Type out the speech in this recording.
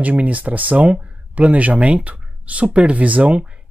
Administração, planejamento, supervisão.